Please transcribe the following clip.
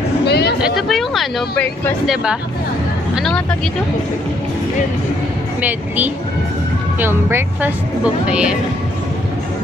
Ito ba yung ano, breakfast, diba? Ano nga tawag ito? Medley. Yung breakfast buffet.